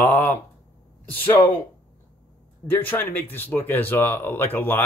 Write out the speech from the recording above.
So they're trying to make this look as like a